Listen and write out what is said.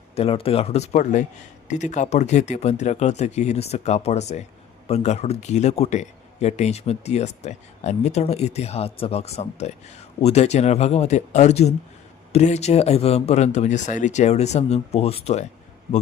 त्याला वाटतं गाठोडच पडलंय. ती ते कापड घेते, पण तिला कळतं की हे नुसतं कापडच आहे, पण गाठोड गेलं कुठे या टेन्शनमध्ये ती असते. आणि मित्रांनो, इथे हा आजचा भाग संपतोय. उद्याच्या येणाऱ्या भागामध्ये अर्जुन प्रियाच्या आईबाबांपर्यंत म्हणजे सायलीच्या आईवडील समजून पोहोचतोय.